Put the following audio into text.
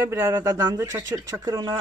Bir arada dandı. Çakır ona.